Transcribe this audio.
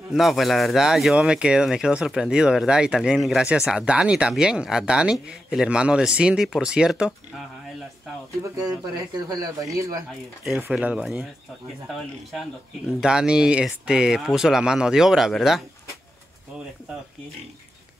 No, pues la verdad yo me quedo sorprendido, ¿verdad? Y también gracias a Dani también, a Dani, el hermano de Cindy, por cierto. Ajá, él ha estado. Sí, porque parece que él fue el albañil, va. Él fue el albañil. Aquí estaba luchando. Aquí. Dani puso la mano de obra, ¿verdad? Pobre estaba aquí.